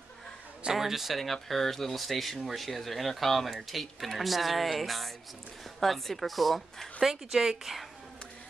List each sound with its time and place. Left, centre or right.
0.7 s speech: centre
7.2 s speech: centre